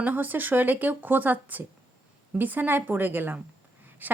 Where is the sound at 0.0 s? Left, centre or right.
Right.